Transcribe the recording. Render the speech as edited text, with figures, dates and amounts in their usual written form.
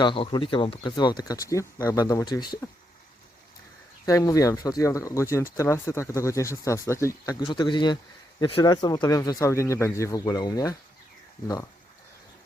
O królika wam pokazywał te kaczki, jak będą oczywiście. Tak jak mówiłem, przylatują tak o godzinie 14, tak do godziny 16. Tak, jak już o tej godzinie nie przylecą, to wiem, że cały dzień nie będzie w ogóle u mnie. No.